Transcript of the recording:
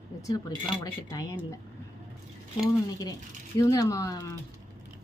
வச்சிட போகிறேன். இப்போலாம் உடைக்க டைம் இல்லை, போதும்னு நினைக்கிறேன். இது வந்து நம்ம.